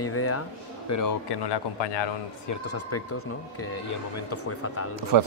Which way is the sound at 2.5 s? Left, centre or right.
Left.